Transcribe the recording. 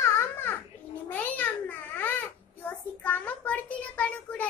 ஆமா, இனிமேல் நம்ம யோசிக்காம பொருத்தின பண்ணக்கூடாது.